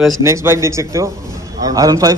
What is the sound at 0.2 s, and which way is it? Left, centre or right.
Speech, centre.